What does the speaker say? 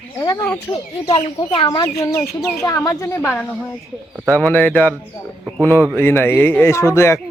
এটা তো হচ্ছে ইটালি থেকে আমার জন্য, শুধু এটা আমার জন্য বানানো হয়েছে। তার মানে এটার কোনো ই নাই, এই শুধু এক।